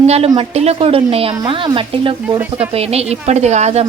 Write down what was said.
లింగాలు మట్టిలో కూడా ఉన్నాయమ్మా, మట్టిలోకి బూడపకపోయినాయి, ఇప్పటిది కాదమ్మా.